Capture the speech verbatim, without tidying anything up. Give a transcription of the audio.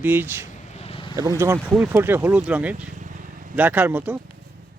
বীজ এবং যখন ফুল ফোটে হলুদ রঙের, দেখার মতো।